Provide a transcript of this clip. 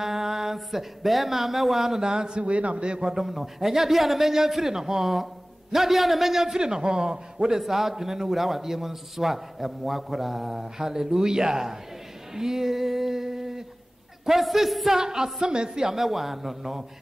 Sɛ bɛrima mɛwaa no nanse wei nam de kɔdom no, ɛnyɛ deɛ na mɛnya mfiri ne ho, na deɛ na mɛnya mfiri ne ho. Wode saa adwene no wura awadeɛ mu nso so a, ɛmmoa koraa. Hallelujah. Yee. Kwasi sɛ asɛm asi a mɛwaa no.